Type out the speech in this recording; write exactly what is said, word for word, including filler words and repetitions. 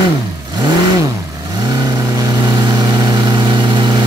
(no speech)